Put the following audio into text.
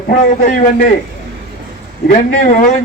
ఎప్పుడవుతాయి ఇవన్నీ? ఇవన్నీ వివరించి.